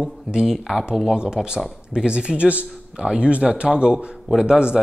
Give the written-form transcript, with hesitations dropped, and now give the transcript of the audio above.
The Apple logo pops up. Because if you just use that toggle, what it does is that